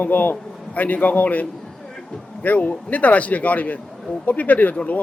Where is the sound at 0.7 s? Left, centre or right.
Left.